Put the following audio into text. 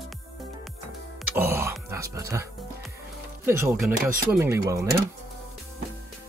Oh, that's better. It's all going to go swimmingly well now.